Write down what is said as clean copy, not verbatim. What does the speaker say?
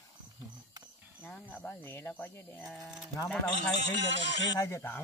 Ngang ở ba Huế là có chứ để. Ngang bắt đầu thay khi thay giờ trắng.